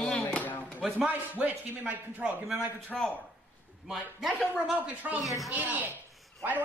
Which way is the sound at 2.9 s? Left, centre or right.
Centre.